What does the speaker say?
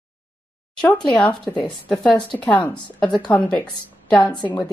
Shortly after this, the first accounts of the convicts dancing with